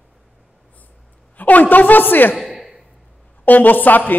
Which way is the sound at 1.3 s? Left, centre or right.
Left.